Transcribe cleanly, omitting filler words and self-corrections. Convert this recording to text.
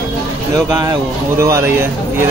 देखो कहाँ है वो देखो आ रही है ये।